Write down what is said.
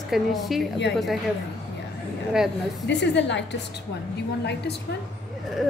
Can you see? Okay. Because I have redness. This is the lightest one. Do you want lightest one?